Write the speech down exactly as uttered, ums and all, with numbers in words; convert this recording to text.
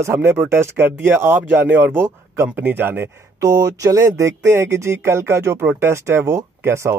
हमने प्रोटेस्ट कर दिया, आप जाने और वो कंपनी जाने। तो चलें देखते हैं कि जी कल का जो प्रोटेस्ट है वो कैसा हो।